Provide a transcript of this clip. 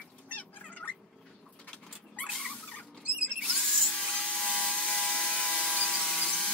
(no speech)